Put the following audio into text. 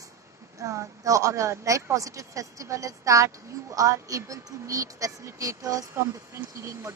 The Life Positive Festival is that you are able to meet facilitators from different healing modalities.